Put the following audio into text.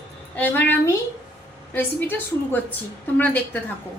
এবার আমি রেসিপিটা শুরু করছি, তোমরা দেখতে থাকো।